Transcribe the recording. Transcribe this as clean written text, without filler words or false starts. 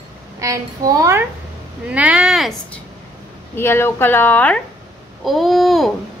N for nest. Yellow color O.